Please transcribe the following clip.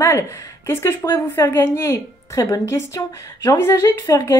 Qu'est-ce que je pourrais vous faire gagner? Très bonne question. J'envisageais de faire gagner.